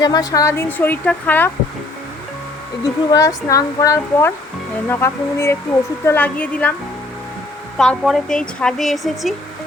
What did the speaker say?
আমার সারাদিন শরীরটা খারাপ, দুপুরবেলা স্নান করার পর নকাকুমুনির একটু ওষুধটা লাগিয়ে দিলাম। তারপরে তো এই ছাদে এসেছি।